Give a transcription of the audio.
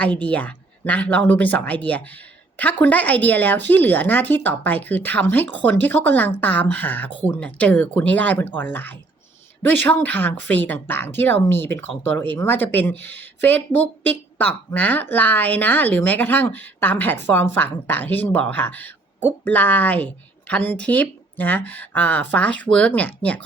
ไอเดียนะลองดูเป็น 2 ไอเดีย ถ้าคุณได้ไอเดียแล้วที่เหลือหน้าที่ต่อไปคือทำให้คนที่เขากำลังตามหาคุณนะเจอคุณให้ได้บนออนไลน์ ด้วยช่องทางฟรีต่างๆ ที่เรามีเป็นของตัวเราเอง ไม่ว่าจะเป็น Facebook TikTok นะ Line นะ หรือแม้กระทั่งตามแพลตฟอร์มฝั่งต่างๆ ที่ฉันบอกค่ะกรุ๊ปไลน์พันทิปนะFastwork เนี่ย